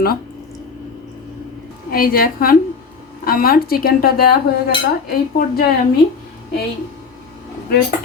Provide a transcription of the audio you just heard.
এই যে এখন আমার চিকেনটা দেওয়া হয়ে গেল। এই পর্যায়ে আমি এই ব্রেড।